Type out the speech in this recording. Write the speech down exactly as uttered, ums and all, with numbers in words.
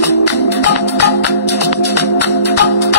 (no speech)